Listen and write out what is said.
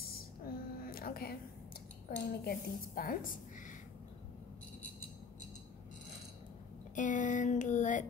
Okay, I'm going to get these buns and let.